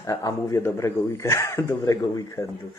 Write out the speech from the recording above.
A mówię dobrego weekendu.